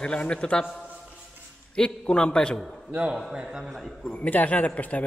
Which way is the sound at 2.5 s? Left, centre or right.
Centre.